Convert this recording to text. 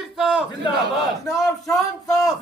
साहब जिंदाबाद, जनाब शान साहब।